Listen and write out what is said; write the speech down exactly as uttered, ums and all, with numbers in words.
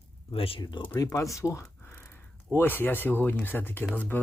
Вечір добрий, панство. Ось я сьогодні все-таки назбирав.